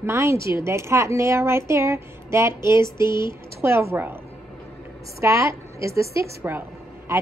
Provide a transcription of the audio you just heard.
Mind you, that Cottonelle right there, that is the 12 row. Scott is the 6 row. I